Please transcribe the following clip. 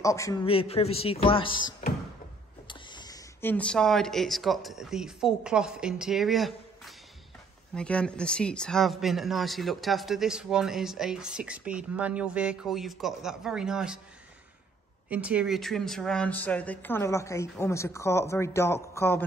Option rear privacy glass. Inside, it's got the full cloth interior. And again, the seats have been nicely looked after. This one is a 6-speed manual vehicle. You've got that very nice interior trim surround, so they're kind of like a almost a very dark carbon.